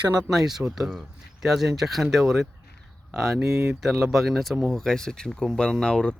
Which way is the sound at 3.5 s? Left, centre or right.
Right.